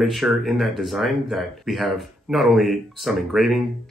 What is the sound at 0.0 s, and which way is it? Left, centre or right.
Speech, centre.